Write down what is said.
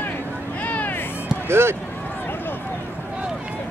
Good.